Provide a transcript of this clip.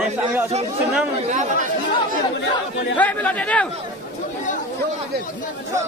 Sang yo senang. Hei, bela dia.